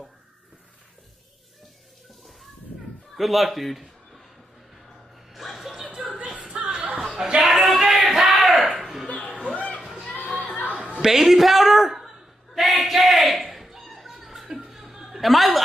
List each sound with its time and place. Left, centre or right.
3.2 s a man's voice: centre
5.3 s chuckle: centre
6.0 s music: right
7.3 s a sound: centre
9.0 s music: left
10.3 s a sound: left
11.0 s a woman's voice: centre
12.5 s a sound: centre
14.7 s chuckle: centre